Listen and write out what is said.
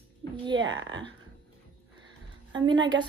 Yeah. I mean, I guess